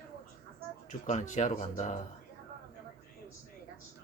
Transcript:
주가는 지하로 간다.